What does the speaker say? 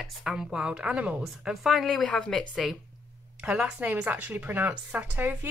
And wild animals. And finally we have Mitzi. Her last name is actually pronounced Satoview.